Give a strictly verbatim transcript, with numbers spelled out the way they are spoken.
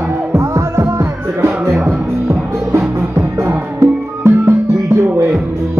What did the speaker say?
Check 'em out now. We doing.